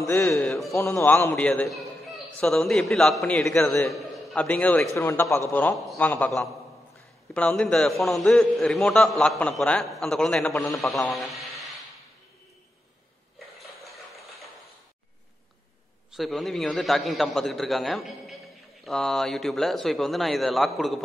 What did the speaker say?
வந்து ஃபோன் வந்து வாங்க முடியாது. ஸோ அதை வந்து எப்படி லாக் பண்ணி எடுக்கிறது அப்படிங்கிற ஒரு எக்ஸ்பெரிமெண்ட் தான் பார்க்க போகிறோம். வாங்க பார்க்கலாம். இப்போ நான் வந்து இந்த ஃபோனை வந்து ரிமோட்டாக லாக் பண்ண போகிறேன். அந்த குழந்தை என்ன பண்ணுன்னு பார்க்கலாம் வாங்க. ஸோ இப்போ வந்து இவங்க வந்து டாக்கிங் டாம் பார்த்துக்கிட்டு இருக்காங்க யூடியூப்பில். ஸோ இப்போ வந்து நான் இதை லாக் கொடுக்க